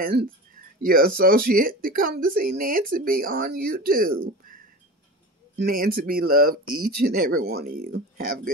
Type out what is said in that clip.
Your associate to come to see Nancy B on YouTube. Nancy B love each and every one of you. Have a good